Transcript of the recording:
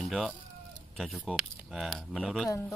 Sendok sudah cukup. Nah, menurut.